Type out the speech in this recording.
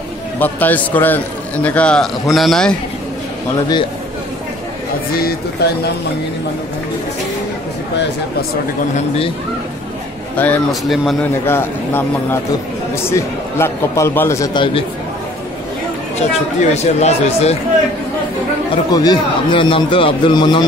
Baptize kora eneka huna nai. Hoile bi aji tu tai naam mangi ni manu khan bi bishi khushi pai ase, pastor deacon khan bi. Tai Muslim manu eneka naam manga tu bishi luck kopal bhal ase tai bi. Acha, chuti hoise, last hoise. Aru kobi, apni naam tu Abdul Manan.